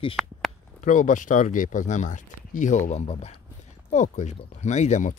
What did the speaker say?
Kis próba startgép az nem árt. Jó van, baba. Okos baba. Na ide.